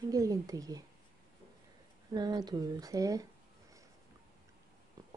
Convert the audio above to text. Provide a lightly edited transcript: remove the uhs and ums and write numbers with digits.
한길긴뜨기. 하나, 둘, 셋.